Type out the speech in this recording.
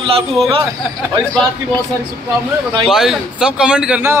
लागू होगा और इस बात की बहुत सारी शुभकामनाएं, बधाई। भाई सब कमेंट करना।